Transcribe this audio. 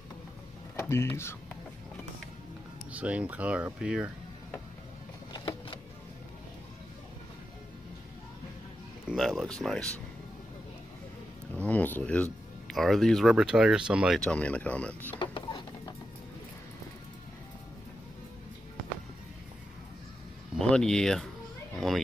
These. Same car up here. And that looks nice. Almost is. Are these rubber tires? Somebody tell me in the comments. But yeah, let me